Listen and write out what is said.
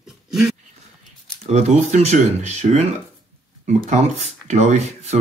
Aber trotzdem schön. Schön, man kann's, glaube ich, so.